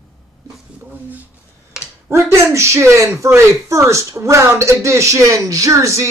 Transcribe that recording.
Redemption for a first round edition jersey.